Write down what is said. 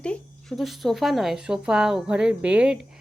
শুধু সোফা নয়, সোফা, ও ঘরের বেড।